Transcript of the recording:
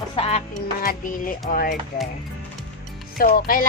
Sa aking mga daily order. So, kailangan